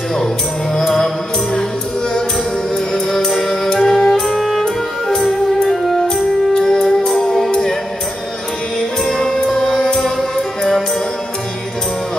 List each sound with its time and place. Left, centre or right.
0.7 s music: centre
2.9 s music: centre
6.5 s music: centre
7.2 s music: centre
9.0 s music: centre